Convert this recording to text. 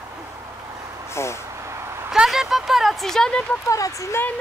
Žádné paparazzi, žádné paparazzi, ne,